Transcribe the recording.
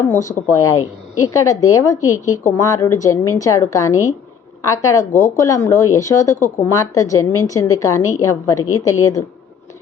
మూసుకుపోయాయి. ఇక్కడ దేవకికి కుమారుడు జన్మించాడు కానీ అక్కడ గోకులంలో యశోదకు కుమార్తె జన్మించింది కానీ ఎవ్వరికీ తెలియదు.